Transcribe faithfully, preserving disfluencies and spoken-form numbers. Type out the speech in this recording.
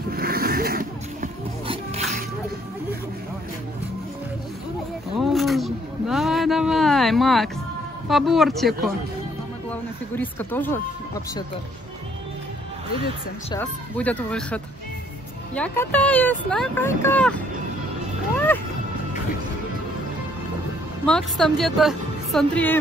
О, боже. Давай, давай, Макс, по бортику. Самая главная фигуристка тоже, вообще-то. Видите, сейчас будет выход. Я катаюсь на коньках. Ой. Макс там где-то с Андреем.